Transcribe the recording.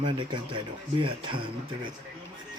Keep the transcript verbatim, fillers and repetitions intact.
ารถในการจ่ายดอกเบี้ย Time Interest.